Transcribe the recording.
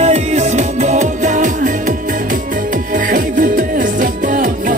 І свобода, хай буде забава.